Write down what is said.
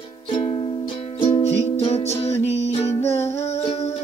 一つにな。